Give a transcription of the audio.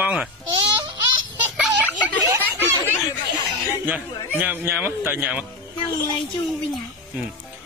ងញ៉ាំញ៉ាំញ៉ាំទៅញ៉ាំ ញ៉ាំមួយជូរវិញ។